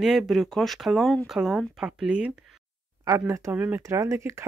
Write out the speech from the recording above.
Брюкош калон калон, поплин, однотонный материал, неки.